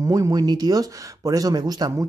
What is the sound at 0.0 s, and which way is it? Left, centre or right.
Speech, right.